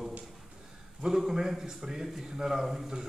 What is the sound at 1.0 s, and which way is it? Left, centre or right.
A man's voice, centre.